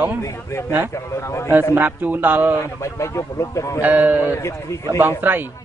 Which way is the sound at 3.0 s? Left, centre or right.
Left.